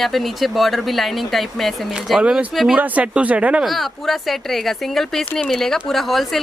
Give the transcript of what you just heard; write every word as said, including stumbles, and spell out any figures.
यहाँ पे नीचे बॉर्डर भी लाइनिंग टाइप में ऐसे मिल जाएंगे। और मैम पूरा इसमें भी आपको set to set है ना मैम? हाँ पूरा सेट रहेगा, सिंगल पीस नहीं मिलेगा, पूरा होलसेल।